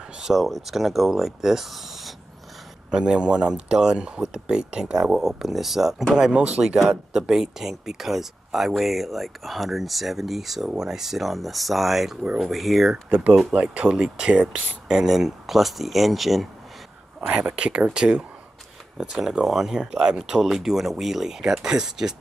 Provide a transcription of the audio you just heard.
So it's gonna go like this. And then when I'm done with the bait tank, I will open this up. But I mostly got the bait tank because I weigh like 170. So when I sit on the side, we're over here, the boat like totally tips. And then plus the engine, I have a kicker too that's gonna go on here. I'm totally doing a wheelie. I got this just